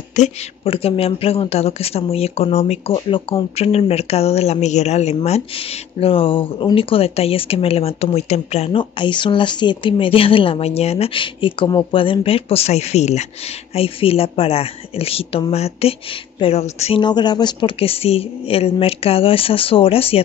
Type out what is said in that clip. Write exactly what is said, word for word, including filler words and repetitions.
Porque me han preguntado que está muy económico. Lo compro en el mercado de la Miguel Alemán. Lo único detalle es que me levanto muy temprano. Ahí son las siete y media de la mañana y como pueden ver, pues hay fila. Hay fila para el jitomate, pero si no grabo es porque sí, el mercado a esas horas ya